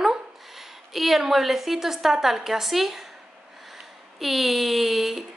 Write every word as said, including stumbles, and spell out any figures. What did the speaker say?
Y el mueblecito está tal que así. Y,